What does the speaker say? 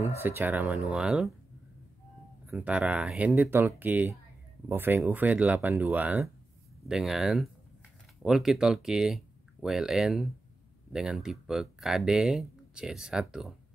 Secara manual antara handy talkie Baofeng UV82 dengan walkie talkie WLN dengan tipe KD C1.